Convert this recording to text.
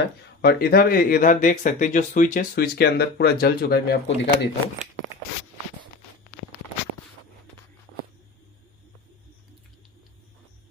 और इधर देख सकते हैं जो स्विच है, स्विच के अंदर पूरा जल चुका है। मैं आपको दिखा देता हूँ।